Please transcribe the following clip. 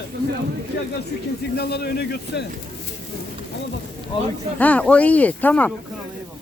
Gel gel şu signalları öne götürsene. Ha, o iyi, tamam.